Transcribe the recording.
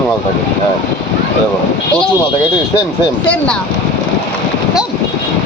মাল থাকে, হ্যাঁ, দেখো, প্রচুর মাল থাকে। এটা same same. Same না, সেম।